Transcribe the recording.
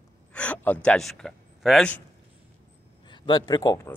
Он дядюшка, понимаешь? Ну, это прикол просто.